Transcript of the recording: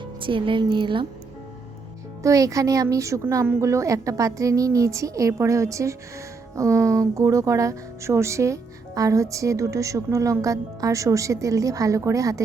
চেলে নিলাম। তো এখানে আমি শুকনো আমগুলো একটা পাত্রে নিয়ে নিয়েছি। এরপরে হচ্ছে গুঁড়ো করা সর্ষে আর হচ্ছে দুটো শুকনো লঙ্কা আর সর্ষে তেল দিয়ে ভালো করে হাতে।